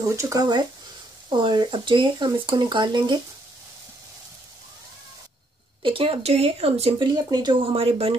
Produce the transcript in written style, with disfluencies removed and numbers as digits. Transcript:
हो चुका हुआ है और अब जो है हम इसको निकाल लेंगे। देखिए अब जो है हम सिंपली अपने जो हमारे बन